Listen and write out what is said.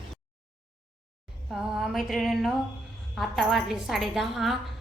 मैत्रिणींनो, आता वाजले 10:30.